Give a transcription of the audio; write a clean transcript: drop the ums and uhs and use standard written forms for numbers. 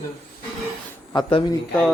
आता मी निघतो.